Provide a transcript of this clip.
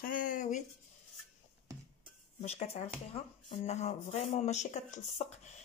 خاوي باش كتعرفيها انها vraiment ماشي كتلصق.